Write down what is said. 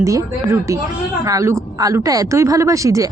দিয়ে রুটি। আলুটা এতই ভালোবাসি যে।